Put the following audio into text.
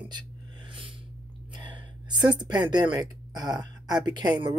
Since the pandemic, I became a